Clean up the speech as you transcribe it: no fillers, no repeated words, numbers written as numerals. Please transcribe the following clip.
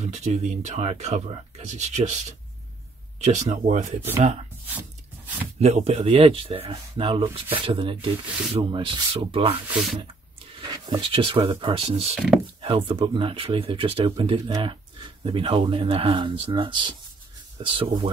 To do the entire cover, because it's just not worth it. But that little bit of the edge there now looks better than it did, because it was almost sort of black, wasn't it? And it's just where the person's held the book naturally. They've just opened it there. They've been holding it in their hands, and that's sort of where